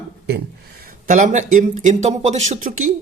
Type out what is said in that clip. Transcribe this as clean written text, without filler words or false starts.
N. তাহলে আমরা এনতম পদের সূত্র কি?